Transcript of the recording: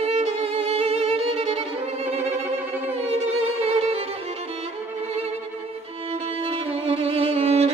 (no speech)